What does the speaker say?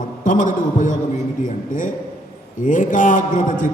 మొట్టమొదటి ఉపయోగం ఏమిటి అంటే ఏకాగ్రత.